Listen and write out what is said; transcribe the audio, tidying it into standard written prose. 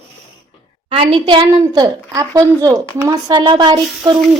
आणि त्यानंतर आपण जो मसाला बारीक करून